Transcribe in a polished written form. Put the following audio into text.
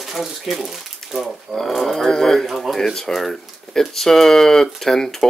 How's this cable work? Oh, hardwired. How long is it? It's hard. It's 10, 12.